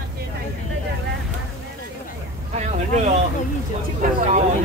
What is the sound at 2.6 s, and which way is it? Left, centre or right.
Speech, right.